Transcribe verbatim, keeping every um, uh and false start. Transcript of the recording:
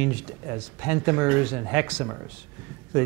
As pentamers and hexamers.